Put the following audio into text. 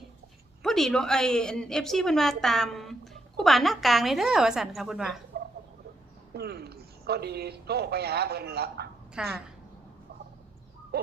พอดีหลวงไอ้ FC เพิ่นว่าตามครูบานากลางเลยเด้อว่าซั่นค่ะเพิ่นว่า ก็ดีโทรไปหาเพิ่นละ ค่ะ